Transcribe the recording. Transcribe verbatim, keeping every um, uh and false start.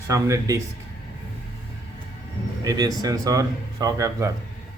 সামনের disc, A B S sensor, shock absorber.